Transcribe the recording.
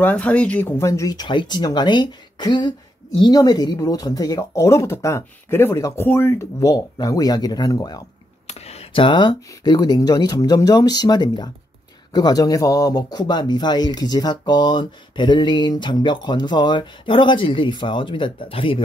사회주의, 공산주의, 좌익 진영 간의 그 이념의 대립으로 전 세계가 얼어붙었다. 그래서 우리가 Cold War라고 이야기를 하는 거예요. 자, 그리고 냉전이 점점점 심화됩니다. 그 과정에서 뭐 쿠바 미사일 기지 사건, 베를린 장벽 건설, 여러 가지 일들이 있어요. 좀 이따 자세히.